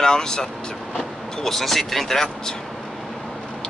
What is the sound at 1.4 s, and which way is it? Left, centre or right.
Speech, centre.